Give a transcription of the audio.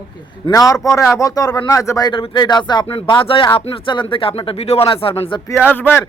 নেওয়ার পরে আর বলতে পারবেন না যে ভাই এটার ভিতরে এটা আছে। আপনি বাজায় আপনার চ্যানেল থেকে আপনি একটা ভিডিও বানায় ছাড়বেন যে পিয়াস ভাইয়ের।